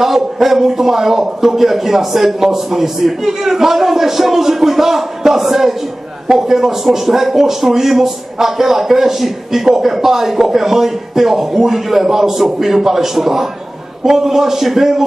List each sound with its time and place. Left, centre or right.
0.0 s a man's voice: centre